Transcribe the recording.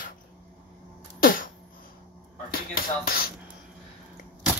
Are vegan South.